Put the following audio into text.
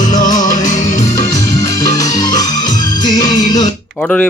Order.